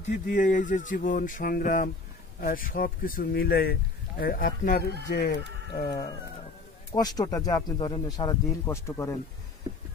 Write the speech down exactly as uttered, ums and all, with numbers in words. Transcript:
দিয়ে এই যে জীবন সংগ্রাম সব কিছু মিলে আপনার যে কষ্টটা, যে আপনি ধরেন সারাদিন কষ্ট করেন।